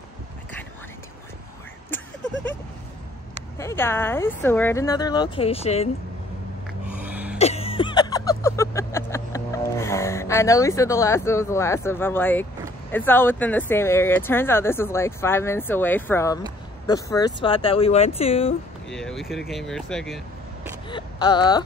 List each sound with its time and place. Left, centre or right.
3.5 s speech: centre
6.9 s a sound: centre
7.3 s a sound: left; by 12.4 s centre
12.9 s speech: centre
18.9 s speech: centre
20.9 s speech: centre